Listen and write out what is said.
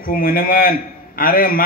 मोनोमोन आरो।